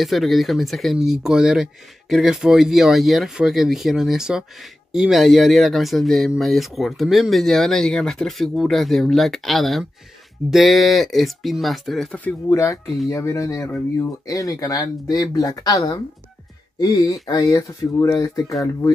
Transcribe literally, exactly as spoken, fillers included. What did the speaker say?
Eso es lo que dijo el mensaje de Minicoder. Creo que fue hoy día o ayer, fue que dijeron eso. Y me llegaría la cabeza de My Squad. También me van a llegar las tres figuras de Black Adam de Spin Master. Esta figura que ya vieron en el review en el canal de Black Adam. Y ahí esta figura de este calvo.